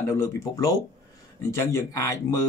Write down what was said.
នៅលើពិភពលោក។ អញ្ចឹងយើងអាចមើល